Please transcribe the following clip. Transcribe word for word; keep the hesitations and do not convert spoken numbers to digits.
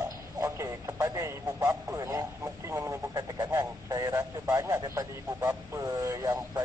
Okey, kepada ibu bapa ni semestinya menimbulkan tekanan. Saya rasa banyak daripada ibu bapa yang.